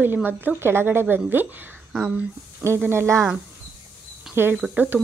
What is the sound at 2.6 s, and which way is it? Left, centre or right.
Speech, right.